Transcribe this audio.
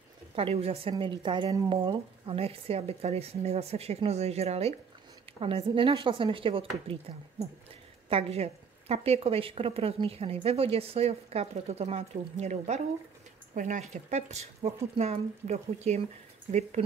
Tady už zase mi lítá jeden mol a nechci, aby tady se mi zase všechno zežrali. A nenašla jsem ještě, odkud lítá. No. Takže tapiokový škrob rozmíchaný ve vodě, sojovka, proto to má tu hnědou barvu. Možná ještě pepř, ochutnám, dochutím, vypnu.